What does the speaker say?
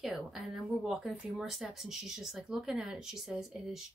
you. And then we're walking a few more steps, and she's just like looking at it. She says, it is